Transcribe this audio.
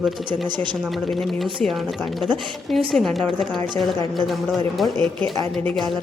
ചെന്ന ശേഷം നമ്മൾ പിന്നെ മ്യൂസിയമാണ് കണ്ടത്. മ്യൂസിയം കണ്ട് അവിടുത്തെ കാഴ്ചകൾ കണ്ട് നമ്മൾ വരുമ്പോൾ AK Antony gallery.